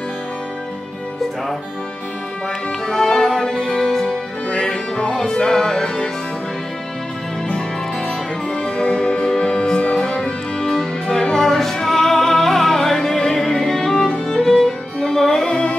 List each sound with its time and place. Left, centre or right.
2.9 s music: centre
5.1 s music: centre
8.6 s music: left
11.4 s music: centre